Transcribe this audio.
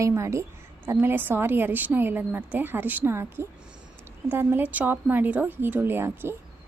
ಮಾಡಿ. ಅದಾದಮೇಲೆ, ಸಾರಿ, ಅರಿಶಿನ ಹೇಳೋದು ಮರ್ತೆ, ಅರಿಶಿನ ಹಾಕಿ. ಅದಾದಮೇಲೆ ಚಾಪ್ ಮಾಡಿರೋ ಈರುಳ್ಳಿ ಹಾಕಿ.